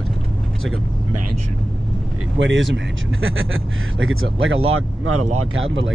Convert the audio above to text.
It's like a mansion. What is a mansion? Like it's like a log, not a log cabin, but like